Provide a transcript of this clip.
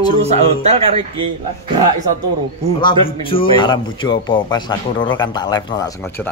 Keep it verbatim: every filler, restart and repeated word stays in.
Turu sak hotel karo iki, lah gak iso turu. Lah Budek ning bujuk. Kuping. Aram bujo apa pas aku roro kan tak live no, tak sengaja tak.